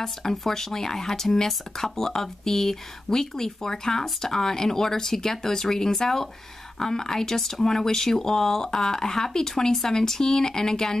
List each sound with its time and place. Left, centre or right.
0.0 s speech: centre